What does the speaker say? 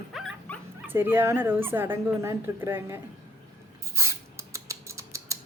சரியான ரோஸ் அடங்குவனான்ட்டு இருக்கிறாங்க.